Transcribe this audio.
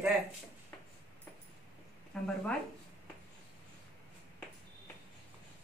Number 1.